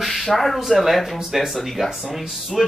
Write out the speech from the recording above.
Puxar os elétrons dessa ligação em sua